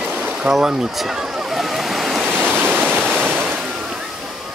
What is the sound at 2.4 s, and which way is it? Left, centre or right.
Waterfall, right.